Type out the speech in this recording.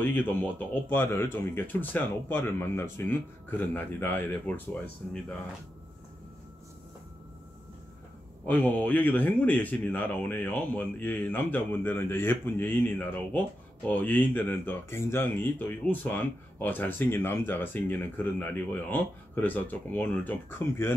이게도 뭐 또 오빠를 좀 이렇게 출세한 오빠를 만날 수 있는 그런 날이다 이래 볼 수가 있습니다. 어이구, 여기도 행운의 여신이 날아오네요. 뭐, 이 남자분들은 이제 예쁜 여인이 날아오고, 여인들은 또 굉장히 또 우수한 잘생긴 남자가 생기는 그런 날이고요. 그래서 조금 오늘 좀 큰 변.